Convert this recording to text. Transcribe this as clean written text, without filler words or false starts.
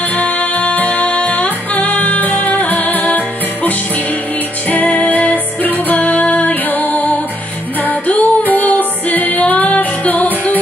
Po świcie spruwają na dół włosy aż do nóg.